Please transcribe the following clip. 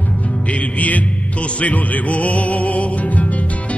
El viento se lo llevó.